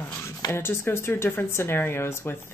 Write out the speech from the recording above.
And it just goes through different scenarios with